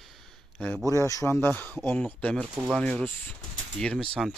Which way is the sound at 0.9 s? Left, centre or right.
Left.